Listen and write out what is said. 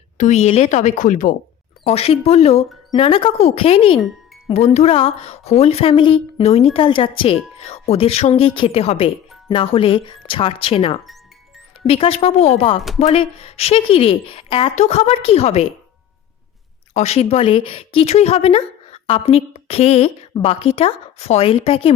তুই এলে তবে খুলব। অসিত বলল, নানা কাকু খেয়ে নিন, বন্ধুরা হোল ফ্যামিলি নৈনিতাল যাচ্ছে, ওদের সঙ্গেই খেতে হবে, না হলে ছাড়ছে না। বিকাশবাবু অবাক, বলে, সে কি রে, এত খাবার কি হবে? অসিত বলে, কিছুই হবে না, আপনি খেয়ে বাকিটা ফয়েল প্যাকে।